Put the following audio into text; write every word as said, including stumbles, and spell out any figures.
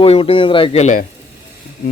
കോഴിമുട്ടി നിയന്ത്രിക്കല്ലേ?